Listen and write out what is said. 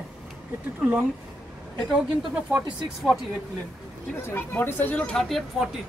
এটা একটু লং, এটাও কিন্তু আপনার 46-48 লেন্থ, ঠিক আছে? বডি সাইজ হলো 38-40।